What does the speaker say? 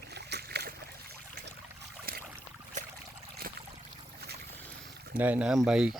ได้น้ำใบ